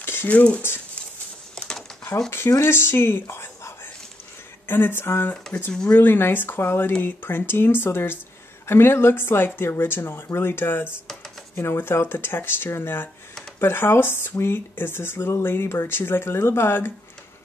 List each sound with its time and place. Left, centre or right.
0.0 s a sound: left
0.3 s speech: left
2.6 s a woman's voice: left
5.7 s speech: centre
5.9 s speech: left